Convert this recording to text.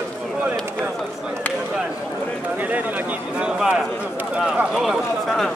Kelele lakini sio mbaya.